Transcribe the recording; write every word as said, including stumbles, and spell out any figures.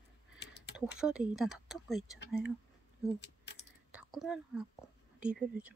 독서대 이 단 샀던 거 있잖아요. 이거 다 꾸며놔갖고 리뷰를 좀.